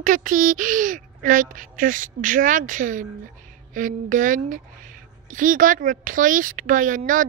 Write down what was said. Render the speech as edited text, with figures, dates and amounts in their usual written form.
Entity like just dragged him, and then he got replaced by another.